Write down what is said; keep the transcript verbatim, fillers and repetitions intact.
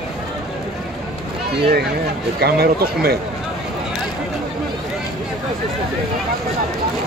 Τι έγινε, δεκάμερο το έχουμε.